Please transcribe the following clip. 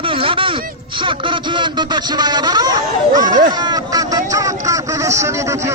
লাভি শট করেছিলেন বিপদ সীমায়, আবারও অত্যন্ত চমৎকার প্রদর্শনী দেখিয়ে।